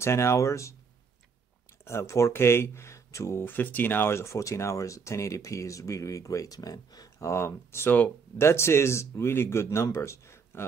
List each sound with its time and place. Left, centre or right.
0.0 s speech: left
1.9 s speech: left
7.2 s speech: left